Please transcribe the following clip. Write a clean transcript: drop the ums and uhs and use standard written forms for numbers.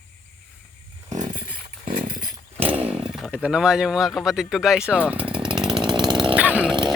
Oh, ito naman yung mga kapatid ko, guys, oh.